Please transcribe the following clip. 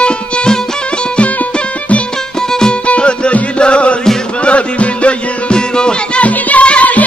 هذا إلى يغفادي.